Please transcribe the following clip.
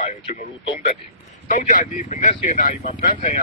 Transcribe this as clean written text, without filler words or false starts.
တယ်ကျွန်တော်တို့သုံးသပ်တယ်။သောကြာနေ့မနက်10နာရီမှာဖမ်းခံရ။